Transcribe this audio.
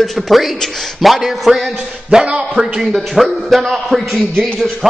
To preach, my dear friends, they're not preaching the truth. They're not preaching Jesus Christ.